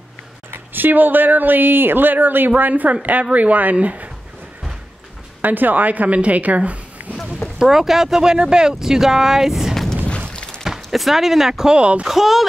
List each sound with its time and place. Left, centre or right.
0.5 s speech: right
5.4 s speech: right
7.5 s speech: centre
10.0 s a sound: centre
10.6 s speech: centre; by 12.0 s right
12.0 s speech: centre